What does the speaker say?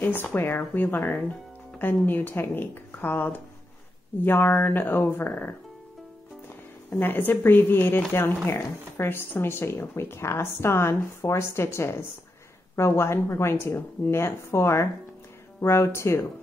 Is where we learn a new technique called Yarnover. And that is abbreviated down here. First, let me show you. We cast on 4 stitches. Row 1, we're going to knit 4. Row 2,